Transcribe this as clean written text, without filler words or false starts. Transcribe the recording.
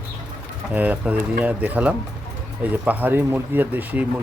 আপনাদের নিয়ে দেখালাম। এই যে পাহাড়ি মুরগি আর দেশি মুরগি।